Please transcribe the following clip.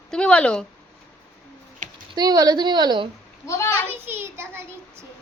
তুমি বলো, তুমি বলো, তুমি বলো। দেখা দিচ্ছে।